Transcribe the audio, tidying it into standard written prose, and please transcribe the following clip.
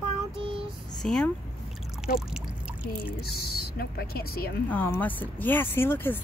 See him? Nope. Nope, I can't see him. Oh, must have. Yeah, see, look, his